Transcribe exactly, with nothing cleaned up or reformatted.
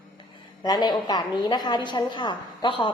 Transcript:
และในโอกาสนี้นะคะดิฉันค่ะ ก็ขอ